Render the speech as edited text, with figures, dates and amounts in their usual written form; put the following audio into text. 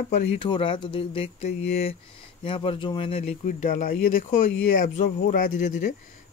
पर हीट हो रहा है। तो देखते ये यहाँ पर जो मैंने लिक्विड डाला, ये देखो ये एब्जॉर्ब हो रहा है धीरे धीरे।